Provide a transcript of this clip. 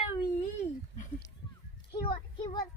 He wants.